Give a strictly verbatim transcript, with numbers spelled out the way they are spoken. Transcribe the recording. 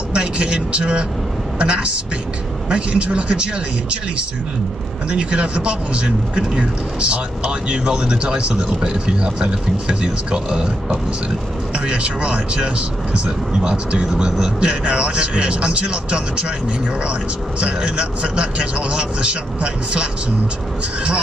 Make it into a an aspic. Make it into like a jelly, a jelly soup, Mm. and then you could have the bubbles in, couldn't you? Aren't, aren't you rolling the dice a little bit if you have anything fizzy that's got uh, bubbles in it? Oh yes, you're right. Yes. Because you might have to do the weather. Yeah, no, I don't. Yes, until I've done the training, you're right. So Yeah. in that for that case, I'll have the champagne flattened.